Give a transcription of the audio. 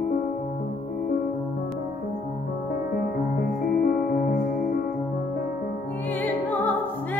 In a